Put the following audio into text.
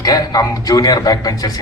ನಮ್ಮ junior back benchers.